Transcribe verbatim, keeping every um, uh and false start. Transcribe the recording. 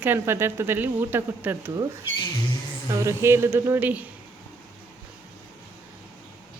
Chicken ಪದಾರ್ಥದಲ್ಲಿ ಊಟ ಕೊಟ್ಟದ್ದು. ಅವರು ಹೇಳುದು ನೋಡಿ.